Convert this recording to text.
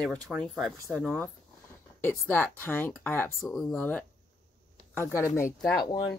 They were 25% off. It's that tank. I absolutely love it. I got to make that one.